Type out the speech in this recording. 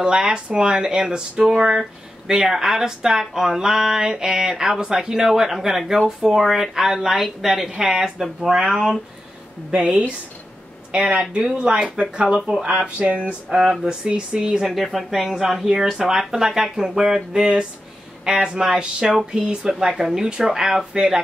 The last one in the store. They are out of stock online, and I was like, you know what, I'm gonna go for it. I like that it has the brown base, and I do like the colorful options of the CCs and different things on here, so I feel like I can wear this as my showpiece with like a neutral outfit. I